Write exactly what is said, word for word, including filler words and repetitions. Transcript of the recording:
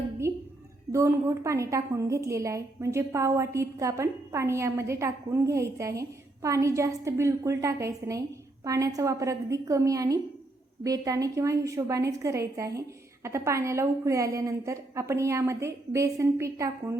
अगदी दोन घोट पाणी टाकून घेतलेलं आहे, म्हणजे पाव वाटी इतकं आपण पाणी यामध्ये टाकून घ्यायचं आहे. पाणी जास्त बिलकुल टाकायचं नाही. पाण्याचा वापर अगदी कमी आणि बेताने किंवा हिशोबानेच करायचा आहे. आता पाण्याला उकळी आल्यानंतर आपण यामध्ये बेसन पीठ टाकून.